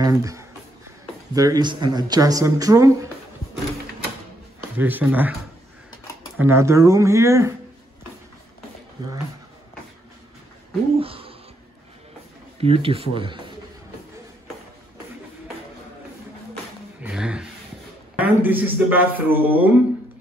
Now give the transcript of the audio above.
And there is an adjacent room. There's another room here. Yeah. Ooh, beautiful. Yeah. And this is the bathroom.